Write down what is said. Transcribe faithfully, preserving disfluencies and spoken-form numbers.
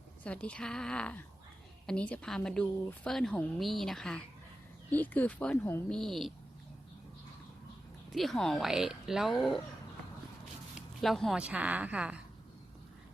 สวัสดีค่ะ วันนี้จะพามาดูเฟิร์นหงมี่นะคะ นี่คือเฟิร์นหงมี่ ที่ห่อไว้แล้ว เราห่อช้าค่ะ